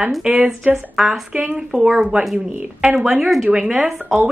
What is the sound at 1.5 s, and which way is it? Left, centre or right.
A woman's voice, centre.